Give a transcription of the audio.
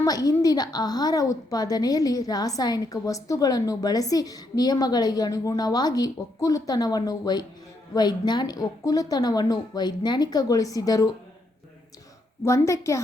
ನಮ್ಮ ಇಂದಿನ ಆಹಾರ ಉತ್ಪಾದನೆಯಲ್ಲಿ ರಾಸಾಯನಿಕ ವಸ್ತುಗಳನ್ನು ಬಳಸಿ ನಿಯಮಗಳಿಗನುಗುಣವಾಗಿ ಒಕ್ಕಲುತನವನ್ನು ವೈಜ್ಞಾನಿಕಗೊಳಿಸಿದರು. ಒಂದಕ್ಕೆ.